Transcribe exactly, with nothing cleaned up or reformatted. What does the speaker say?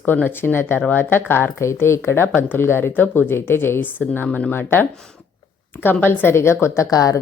వచ్చిన తర్వాత కార్కి అయితే ఇక్కడ పంతులు గారితో పూజ అయితే చేయిస్తున్నాం అనమాట. కంపల్సరీగా కొత్త కారు.